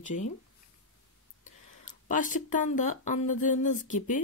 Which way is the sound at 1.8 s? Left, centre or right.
Left.